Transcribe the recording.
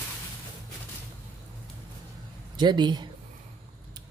Jadi.